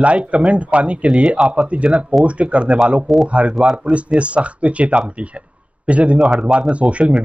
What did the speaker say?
Like comment पाने के लिए आपत्तिजनक पोस्ट करने वालों को हरिद्वार पुलिस ने सख्त चेतावनी दी है। पिछले दिनों हरिद्वार में सोशल मीडिया।